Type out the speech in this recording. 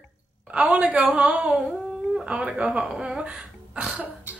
I want to go home. I want to go home.